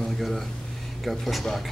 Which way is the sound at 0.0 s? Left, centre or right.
Centre.